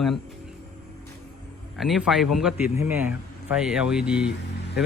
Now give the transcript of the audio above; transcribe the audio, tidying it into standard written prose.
งั้น อันนี้ไฟผมก็ติดให้แม่ครับ ไฟ LED.